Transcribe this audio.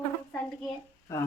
ಸಂಡಿಗೆ.